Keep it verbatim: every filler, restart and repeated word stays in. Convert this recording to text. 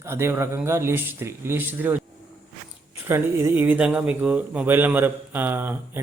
అదే రకంగా list three list three చూడండి. ఇది ఈ విధంగా మీకు మొబైల్ నెంబర్.